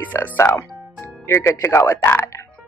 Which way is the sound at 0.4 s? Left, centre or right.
Left.